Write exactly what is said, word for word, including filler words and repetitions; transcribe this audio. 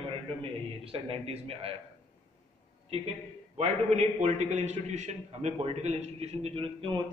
Memorandum में यही है जो शायद नाइन्टीज में आया था, ठीक है। Why do we need political institution? हमें पॉलिटिकल इंस्टीट्यूशन की जरूरत क्यों होती?